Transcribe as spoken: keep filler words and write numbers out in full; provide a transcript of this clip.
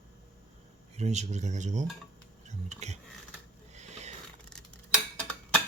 이런 식으로 돼가지고 좀 이렇게.